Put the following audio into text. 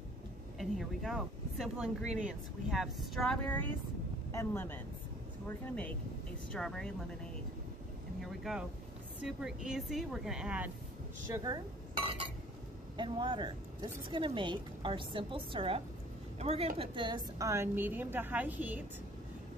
And here we go. Simple ingredients. We have strawberries and lemons. So we're going to make a strawberry lemonade. And here we go. Super easy. We're going to add sugar and water. This is going to make our simple syrup. And we're going to put this on medium to high heat.